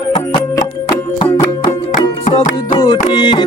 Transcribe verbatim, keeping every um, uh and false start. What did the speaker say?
চোখ দুটি।